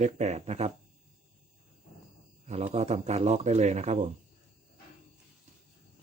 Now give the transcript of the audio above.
เลข8นะครับ เราก็ทำการล็อกได้เลยนะครับผม